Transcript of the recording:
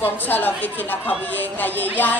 Omukyala Vicky Nakabuye nga ye.